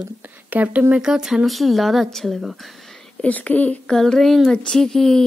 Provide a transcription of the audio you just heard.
Captain America Thanos से ज़्यादा अच्छा लगा। इसकी कलरिंग अच्छी की।